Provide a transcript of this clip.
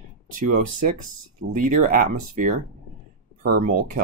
206 liter atmosphere per mole Kelvin.